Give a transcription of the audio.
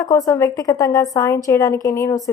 కోసం వ్యక్తిగతంగా సాయం చేయడానికి నేను.